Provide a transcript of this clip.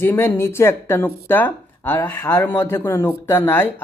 জিমের নিচে একটা নুক্তা আর হার মধ্যে কোনো নুক্তা নাই।